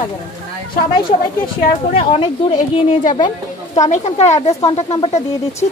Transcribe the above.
সবাই সবাইকে শেয়ার করে অনেক দূর এগিয়ে নিয়ে যাবেন। তো আমি এখানকার অ্যাড্রেস কন্ট্যাক্ট নাম্বারটা দিয়ে দিচ্ছি।